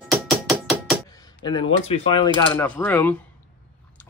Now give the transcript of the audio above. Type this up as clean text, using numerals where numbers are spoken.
And then once we finally got enough room,